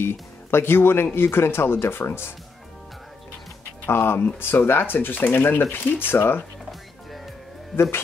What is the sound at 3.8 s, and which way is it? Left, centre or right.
Speech, left.